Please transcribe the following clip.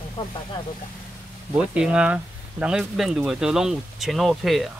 无一定啊，人咧免录的都拢有前后配啊。